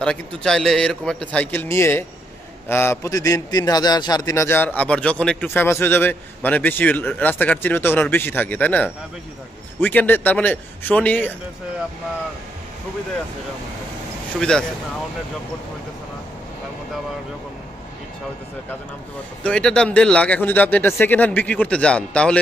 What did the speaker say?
তারা কিন্তু চাইলে এরকম একটা সাইকেল নিয়ে প্রতিদিন 3000, 3500, আবার যখন একটু ফেমাস হয়ে যাবে, মানে বেশি রাস্তাঘাট চিনবে, তখন আর বেশি থাকে, তাই না? হ্যাঁ, বেশি থাকে। উইকেন্ডে, তার মানে শনি আপনার সুবিধা আছে, এটার মধ্যে সুবিধা আছে, অন্যের জব করতে হইতেছে না, তার মধ্যে আবার যখন ইচ্ছা হইতেছে কাজে নামতে পারতেছে। তো এটার দাম 1.5 লাখ। এখন যদি আপনি এটা সেকেন্ড হ্যান্ড বিক্রি করতে যান তাহলে।